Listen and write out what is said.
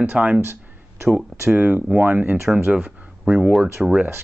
Times to 1 in terms of reward to risk.